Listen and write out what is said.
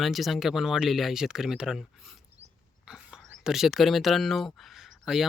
फळांची संख्या पण वाढलेली आहे शेतकरी मित्रांनो. तर शेतकरी मित्रांनो, या.